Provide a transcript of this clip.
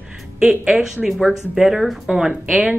It actually works better on